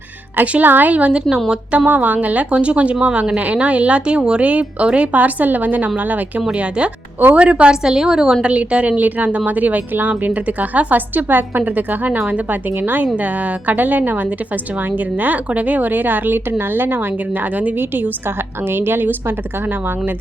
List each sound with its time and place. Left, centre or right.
0.6 s a woman's voice: right
6.5 s a woman's voice: right